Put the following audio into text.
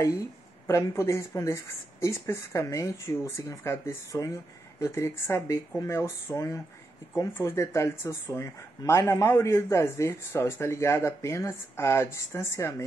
Aí, para mim poder responder especificamente o significado desse sonho, eu teria que saber como é o sonho e como foram os detalhes do seu sonho. Mas na maioria das vezes, pessoal, está ligado apenas a distanciamento.